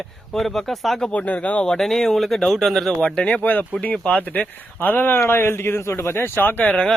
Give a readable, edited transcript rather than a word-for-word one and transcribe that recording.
ஒரு பக்கம் சாக்க போட்டுன்னு இருக்காங்க. உடனே உங்களுக்கு டவுட் வந்துடுது. உடனே போய் அதை புடிங்கி பார்த்துட்டு அதெல்லாம் என்னடா எழுதிக்குதுன்னு சொல்லிட்டு பார்த்தீங்கன்னா ஷாக் ஆயிடுறாங்க.